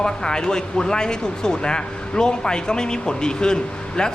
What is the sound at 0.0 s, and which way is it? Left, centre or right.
Speech, left.